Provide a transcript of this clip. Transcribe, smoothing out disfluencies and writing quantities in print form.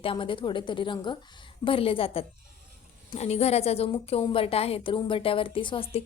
त्यामध्ये थोडे तरी रंग भरले जातात. आणि घराचा जो मुख्य उंबरठा आहे तर उंबरठ्यावरती स्वस्तिक.